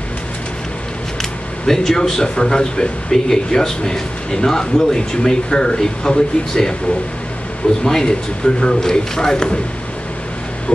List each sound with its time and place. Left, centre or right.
1.7 s speech: centre
7.8 s speech: centre